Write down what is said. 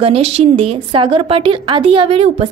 गणेश शिंदे, सागर पाटील आदी यावेळी उपस्थित.